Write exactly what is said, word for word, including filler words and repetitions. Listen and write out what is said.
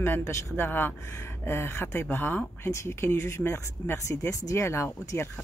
باش خداها آه، خطيبها، حيت كاينين جوج مرسيدس ديالها وديال.